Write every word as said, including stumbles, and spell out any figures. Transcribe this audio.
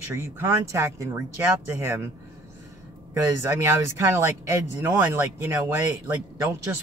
Sure you contact and reach out to him. Because, I mean, I was kind of like edging on, like, you know what, like, don't just